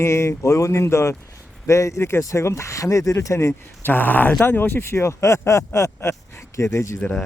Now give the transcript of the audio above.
의원님들, 내 이렇게 세금 다 내드릴 테니 잘 다녀오십시오. 개돼지들아.